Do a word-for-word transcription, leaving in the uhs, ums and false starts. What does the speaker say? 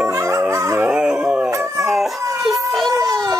He's singing.